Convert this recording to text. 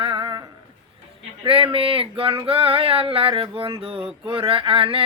প্রেমিক গণ গো আল্লাহর বন্ধু কোরআনে।